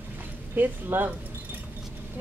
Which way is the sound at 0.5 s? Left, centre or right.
Right.